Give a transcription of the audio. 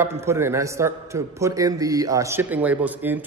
Up and put it in. I start to put in the shipping labels into